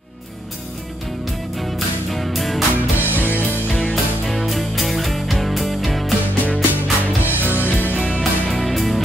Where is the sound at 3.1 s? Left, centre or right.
Left.